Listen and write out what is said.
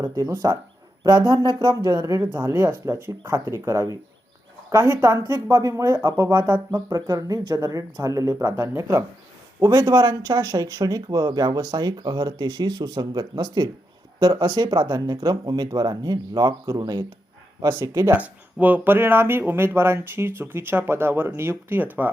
अर्हतेनुसार प्राधान्यक्रम जनरेट झाले असल्याची खात्री करावी. काही तांत्रिक बाबीमुळे अपवादात्मक प्रकरणी जनरेट झालेले प्राधान्यक्रम उमेदवारांच्या शैक्षणिक व व्यावसायिक अर्हतेशी सुसंगत नसतील, तर असे प्राधान्यक्रम उमेदवारांनी लॉक करू नयेत. असे केल्यास व परिणामी उमेदवारांची चुकीच्या पदावर नियुक्ती अथवा